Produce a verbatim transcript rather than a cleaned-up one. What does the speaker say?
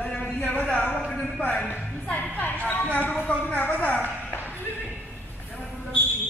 Jangan tinggal Faza, awak kena depan. Bisa depan. Ah, tengah tu potong tengah Faza. Jangan turun.